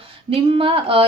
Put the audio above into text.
ನಿಮ್ಮ